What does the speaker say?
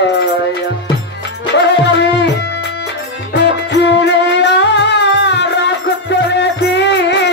আমি বুক চিরিয়া রক্ত।